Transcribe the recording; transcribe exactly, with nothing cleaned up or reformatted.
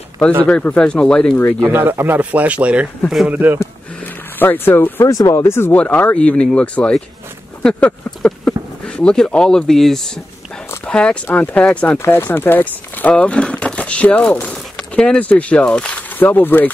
Oh, this is a very professional lighting rig you have. I'm not a, I'm not a flashlighter. What do you want to do? All right, so first of all, this is what our evening looks like. Look at all of these packs on packs on packs on packs of shells, canister shells, double breaks.